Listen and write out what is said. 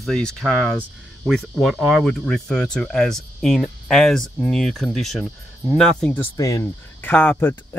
These cars with what I would refer to as in as new condition. Nothing to spend. Carpet.